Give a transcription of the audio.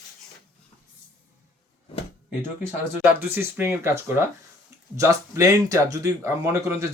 এটাও কি 6.5 জারদুসি স্প্রিং এর কাজ করা। জাস্ট প্লেনটা যদি মনে করেন যে।